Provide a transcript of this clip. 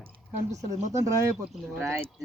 కనిపిస్తలేదు, మొత్తం డ్రై అయిపోతుంది. డ్రై.